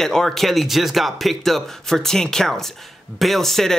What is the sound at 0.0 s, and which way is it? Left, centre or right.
A man's voice, centre.